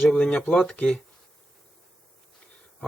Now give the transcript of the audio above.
Живлення платки.